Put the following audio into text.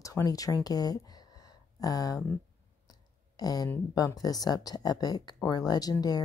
20 trinket, and bump this up to epic or legendary.